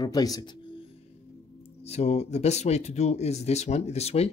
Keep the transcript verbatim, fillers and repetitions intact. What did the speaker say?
Replace it. So the best way to do is this one, this way.